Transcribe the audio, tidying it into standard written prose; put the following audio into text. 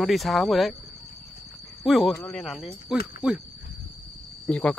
Nó đi xa lắm rồi đấy. Ui ôi. Cho nó lên hẳn đi. Ui ui. Nhìn qua.